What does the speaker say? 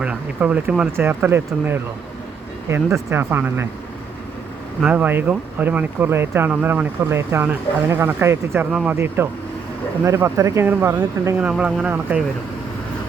ഇപ്പോൾ വിളിക്കുമ്പോൾ ചേർത്തല എത്തുന്നേ ഉള്ളൂ. എന്ത് സ്റ്റാഫാണല്ലേ. എന്നാൽ വൈകും, 1 മണിക്കൂർ ലേറ്റാണ്, 1.5 മണിക്കൂർ ലേറ്റാണ്, അതിന് കണക്കായി എത്തിച്ചേർന്നാൽ മതി കേട്ടോ എന്നൊരു 10:30-ക്കെങ്കിലും പറഞ്ഞിട്ടുണ്ടെങ്കിൽ നമ്മളങ്ങനെ കണക്കായി വരും.